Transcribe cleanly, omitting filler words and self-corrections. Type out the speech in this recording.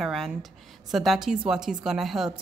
So that is what is going to help.